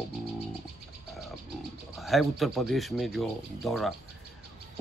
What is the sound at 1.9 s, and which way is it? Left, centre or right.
Speech, centre.